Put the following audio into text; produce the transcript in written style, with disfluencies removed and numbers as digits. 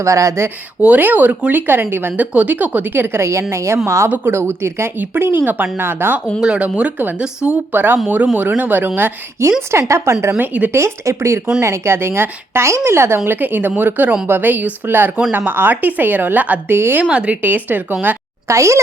வராது. ஒரே ஒரு குழிக்கரண்டி வந்து கொதிக்க கொதிக்க இருக்கிற எண்ணெயை மாவு கூட ஊற்றிருக்கேன். இப்படி நீங்கள் பண்ணாதான் உங்களோட முறுக்கு வந்து சூப்பராக மொறு மொறுன்னு வருங்க. இன்ஸ்டண்ட்டாக பண்ணுறமே இது டேஸ்ட் எப்படி இருக்கும்னு நினைக்காதீங்க. டைம் இல்லாதவங்களுக்கு இந்த முறுக்கு ரொம்பவே யூஸ்ஃபுல்லாக இருக்கும். நம்ம ஆட்டி செய்கிறோம்ல அதே மாதிரி டேஸ்ட் இருக்குங்க. கையில்.